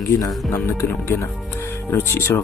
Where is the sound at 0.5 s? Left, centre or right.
Left.